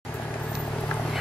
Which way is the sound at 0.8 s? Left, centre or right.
Left.